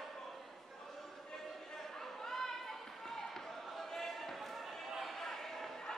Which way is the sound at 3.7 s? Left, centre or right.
Centre.